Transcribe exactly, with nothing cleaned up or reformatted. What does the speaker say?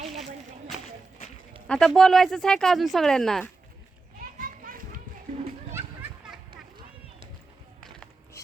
आता बोलवायचंच आहे का अजून सगळ्यांना?